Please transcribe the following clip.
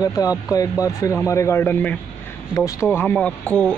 स्वागत है आपका एक बार फिर हमारे गार्डन में। दोस्तों, हम आपको